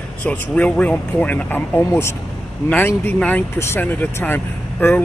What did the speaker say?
So it's real, real important. I'm almost 99% of the time early.